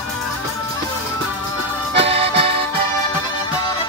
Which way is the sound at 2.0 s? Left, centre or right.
Centre.